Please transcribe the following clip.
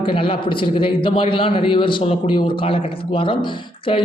நல்லா பிடிச்சிருக்குது, இந்த மாதிரிலாம் நிறைய பேர் சொல்லக்கூடிய ஒரு காலகட்டத்துக்கு வரோம்.